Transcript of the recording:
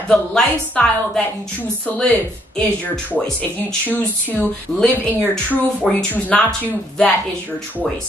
The lifestyle that you choose to live is your choice. If you choose to live in your truth or you choose not to, that is your choice.